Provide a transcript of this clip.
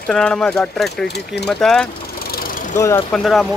93,000 tractor की कीमत है। 2015।